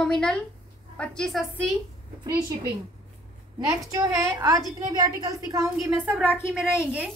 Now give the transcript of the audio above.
Nominal 2580 free shipping. Next जो है, आज जितने भी आर्टिकल्स दिखाऊंगी मैं सब राखी में रहेंगे।